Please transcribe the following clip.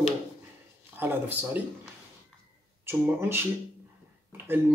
على دفتري، ثم أنشئ.